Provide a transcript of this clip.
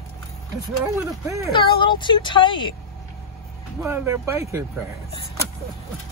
What's wrong with the pants? They're a little too tight. Well, they're biking pants.